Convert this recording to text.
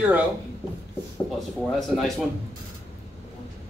0 plus 4. That's a nice one.